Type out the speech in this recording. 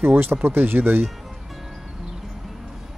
Que hoje está protegida aí.